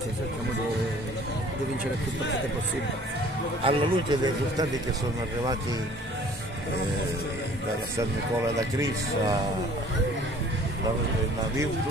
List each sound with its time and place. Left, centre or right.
3.6 s a man's voice: centre